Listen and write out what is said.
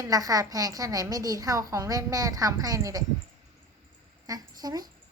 ราคาแพงแค่ไหนไม่ดีเท่าของเล่นแม่ทำให้นี่แหละ นะใช่ไหม